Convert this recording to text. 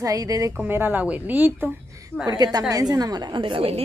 Ahí de comer al abuelito, porque también se enamoraron del abuelito.